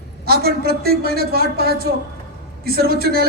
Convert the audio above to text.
आपण प्रत्येक महिन्यात वाट पाहायचो की सर्वोच्च न्यायालय.